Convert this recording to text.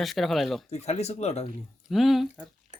শেষ করে ফেলাইলো। তুই খালি শুকলা ওটা। হুম।